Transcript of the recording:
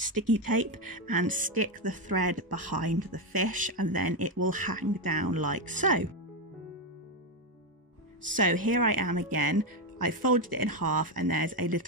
Sticky tape and stick the thread behind the fish, and then it will hang down like so. So here I am again. I folded it in half and there's a little